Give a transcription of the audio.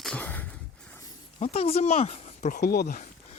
А так зима, прохолода.